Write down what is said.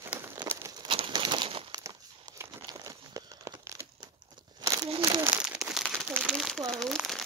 I can just hold them closed.